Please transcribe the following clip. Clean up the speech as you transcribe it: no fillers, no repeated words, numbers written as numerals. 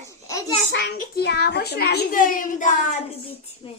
Ece sen git ya. Boş ver. Bir bölüm daha bitmedi.